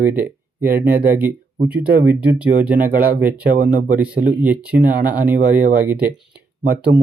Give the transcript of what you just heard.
ಎರಡನೇದಾಗಿ, ಉಚಿತ ವಿದ್ಯುತ್ ಯೋಜನೆಗಳ ವೆಚ್ಚವನ್ನು ಭರಿಸಲು ಹೆಚ್ಚಿನ ಹಣ ಅನಿವಾರ್ಯವಾಗಿದೆ. ಮತ್ತು.